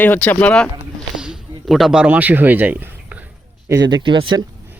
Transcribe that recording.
এই হচ্ছে আপনারা ওটা 12 মাসই হয়ে যায়। এই যে দেখতে পাচ্ছেন।